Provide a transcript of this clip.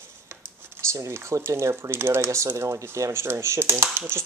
Seem to be clipped in there pretty good, I guess, so they don't get damaged during shipping, which is